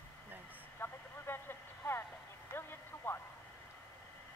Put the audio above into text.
Nice. Jumping the blue bench at 10, a million to 1.